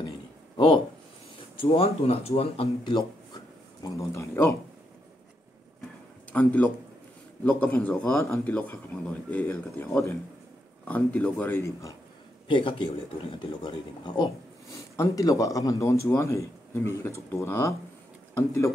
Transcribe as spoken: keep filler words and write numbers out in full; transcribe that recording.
Ni oh chuan tuna chuan antilog mang don ta ni. Oh antilog log ka phan zo khan antilog kha ka phang don A L ka ti oh den antilogarithm kha phe kha keu le turin antilogarithm kha. Oh antilog ka man don chuan hei hemi ka chuk do na antilog.